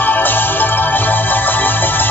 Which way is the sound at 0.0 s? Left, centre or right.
Left.